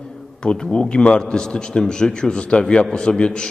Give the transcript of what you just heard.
Po długim artystycznym życiu zostawiła po sobie trzy